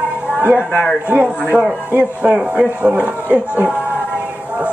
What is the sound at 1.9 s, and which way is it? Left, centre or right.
Speech, right.